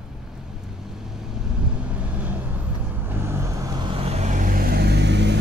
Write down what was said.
(no speech)